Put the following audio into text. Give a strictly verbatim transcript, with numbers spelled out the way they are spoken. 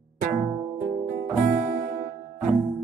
(no speech)